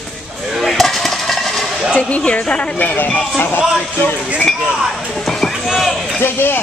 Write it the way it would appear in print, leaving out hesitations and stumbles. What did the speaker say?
Did he hear that? No, but I have to repeat it. It was too good. Dig in.